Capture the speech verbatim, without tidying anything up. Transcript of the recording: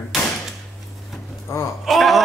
Oh.